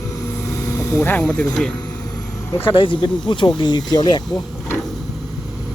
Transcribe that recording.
เอาปูทางมาติดลูกพี่ รถคันใดสิเป็นผู้โชคดีเที่ยวแรกบ่